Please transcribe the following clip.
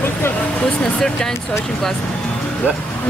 Вкусно, сыр тянется очень классно. Да?